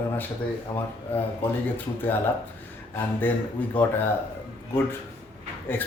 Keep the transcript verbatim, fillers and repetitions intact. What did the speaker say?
ওনার সাথে আমার কলিগের থ্রুতে আলাপ and then we got a good.